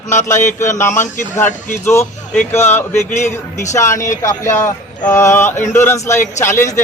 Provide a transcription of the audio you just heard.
कोकणातला एक नामांकित घाट की जो एक वेगळी दिशा आणि एक आपल्या एन्ड्युरन्सला एक चॅलेंज.